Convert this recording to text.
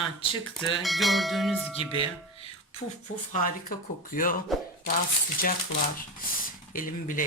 Çıktı. Gördüğünüz gibi puf puf harika kokuyor. Daha sıcaklar. Elim bile.